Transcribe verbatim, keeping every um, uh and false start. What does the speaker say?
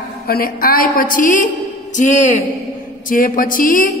અને આઈ પછી જે, જે પછી.